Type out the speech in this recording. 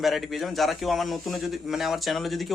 Variety পেয়ে যাবেন। যারা কেউ আমার নতুন যদি মানে আমার চ্যানেলে যদি কেউ।